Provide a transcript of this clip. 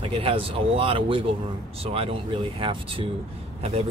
Like, it has a lot of wiggle room, so I don't really have to have every